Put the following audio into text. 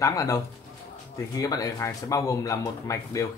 8.000 đồng. Thì khi các bạn nhận hàng sẽ bao gồm là một mạch điều.